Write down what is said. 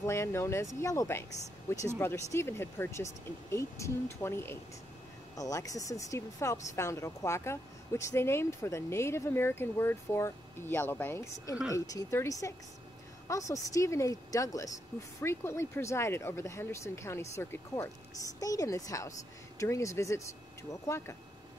Land known as Yellow Banks, which his brother Stephen had purchased in 1828. Alexis and Stephen Phelps founded Oquawka, which they named for the Native American word for Yellow Banks in 1836. Also, Stephen A. Douglas, who frequently presided over the Henderson County Circuit Court, stayed in this house during his visits to Oquawka.